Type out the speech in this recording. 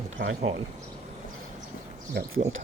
ท้ายหอน แบบเฟือง